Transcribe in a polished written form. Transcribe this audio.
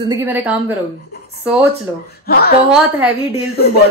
जिंदगी मेरे काम करोगी, सोच लो। हाँ। बहुत हैवी डील तुम बोल।